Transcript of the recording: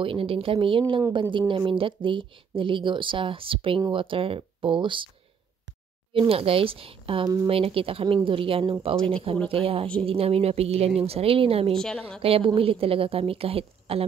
Uwi na din kami. Yun lang bonding namin that day, naligo sa spring water falls. Yun nga guys, may nakita kaming durian nung pauwi na kami kaya hindi namin mapigilan yung sarili namin. Kaya bumili talaga kami kahit alam